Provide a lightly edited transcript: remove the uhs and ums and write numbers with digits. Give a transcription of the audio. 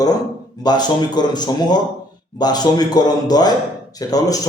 বা সমীকরণ সমূহ বা সমীকরণ দ্বয়, সেটা হলো।